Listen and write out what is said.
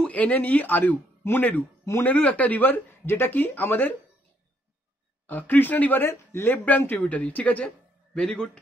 NNERU, Munneru. Munneru একটা river যেটা কি আমাদের কৃষ্ণা রিভারের left bank tributary, ঠিক আছে, ভেরি গুড।